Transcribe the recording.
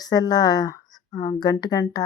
ಎಲ್ಲ ಗಂಟು ಗಂಟು.